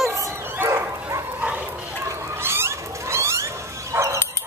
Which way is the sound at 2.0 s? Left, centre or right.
Right.